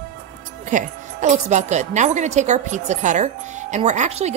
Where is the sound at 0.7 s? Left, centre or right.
Right.